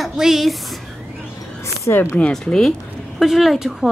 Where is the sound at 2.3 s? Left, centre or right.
Centre.